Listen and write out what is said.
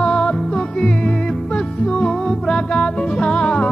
Chi per sopra canta.